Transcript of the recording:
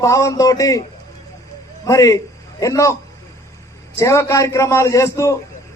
భావంతో మరి ఎన్నో సేవా కార్యక్రమాలు చేస్తూ.